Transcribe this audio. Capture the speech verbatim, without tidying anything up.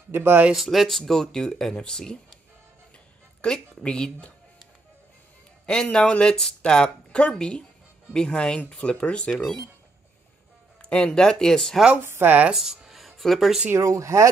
Device, let's go to N F C. Click read. And now let's tap Kirby behind Flipper Zero. And that is how fast Flipper Zero had.